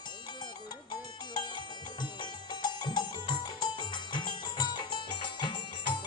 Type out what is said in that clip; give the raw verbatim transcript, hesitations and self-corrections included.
(no speech)